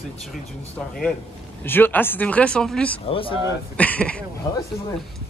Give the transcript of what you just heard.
C'est tiré d'une histoire réelle. Ah, c'était vrai ça en plus? Ah ouais, c'est vrai. Ah ouais, c'est vrai.